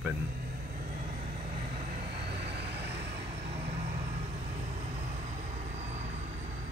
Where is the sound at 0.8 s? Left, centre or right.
Right.